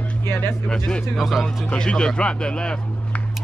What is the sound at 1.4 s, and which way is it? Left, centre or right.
Speech, centre.